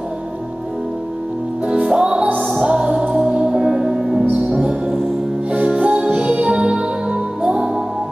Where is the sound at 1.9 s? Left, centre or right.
Right.